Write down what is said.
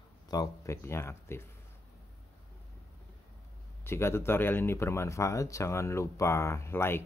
Talkback-nya aktif. Jika tutorial ini bermanfaat, jangan lupa like,